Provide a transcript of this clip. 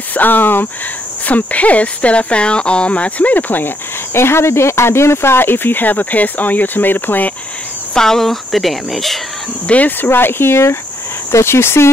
Some pests that I found on my tomato plant and how to identify if you have a pest on your tomato plant. Follow the damage. This right here that you see.